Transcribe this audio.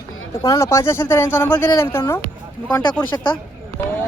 तर कोणाला पाहिजे असेल तर यांचा नंबर दिलेला आहे मित्रांनो, तुम्ही कॉन्टॅक्ट करू शकता.